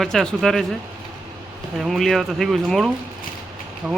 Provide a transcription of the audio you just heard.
મરચાં સુધારે છે. હું લઈ આવતા થઈ ગયું છે મોડું. હું.